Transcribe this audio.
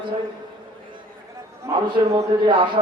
মানুষের মধ্যে যে আশা।